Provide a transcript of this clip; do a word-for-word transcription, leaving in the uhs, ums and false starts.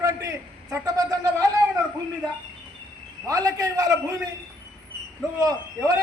చట్టబద్ధంగా వాళ్ళే ఉన్నారు భూమి మీద, వాళ్ళకే ఇవాళ భూమి. నువ్వు ఎవరైతే.